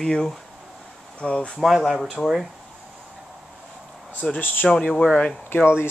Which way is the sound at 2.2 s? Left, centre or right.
Centre.